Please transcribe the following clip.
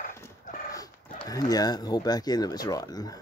And yeah, the whole back end of it's rotten.